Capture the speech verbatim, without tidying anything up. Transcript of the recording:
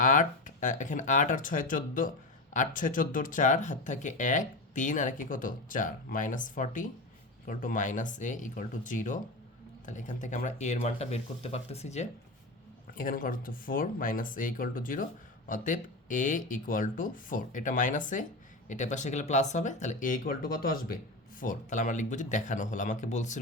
আট আহ, এখানে আট আর ছয় চোদ্দো, আট ছয় চোদ্দোর চার, হাত থাকে এক, তিন আর একে কত? চার। Minus forty equal to minus A equal to zero. তাহলে এখান থেকে আমরা এ এর মানটা বের করতে পারতেছি যে এখানে কত? Four minus A equal to zero, অতএব এ equal to four. এটা মাইনাস এ, এটা পাশে গেলে প্লাস হবে। তাহলে এ ইকুয়াল টু কত আসবে? ফোর। তাহলে আমরা লিখবো যে দেখানো হলো, আমাকে বলছিল।